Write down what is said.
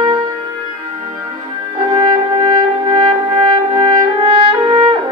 (no speech)